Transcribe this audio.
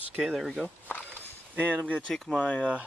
Okay, there we go. And I'm going to take my